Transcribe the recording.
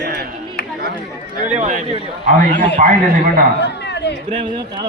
அவன் என்ன பாயிண்ட் என்ன வேண்டாம்.